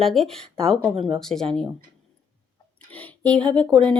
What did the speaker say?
লাগে তাও কমেন্ট বক্সে জানিও। এইভাবে করে।